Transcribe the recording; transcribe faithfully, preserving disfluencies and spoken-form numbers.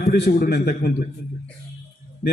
MPTC కూడా ఉన్నాను ఇంతకుముందు.